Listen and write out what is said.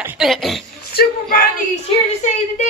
Super Bunny's here to save the day.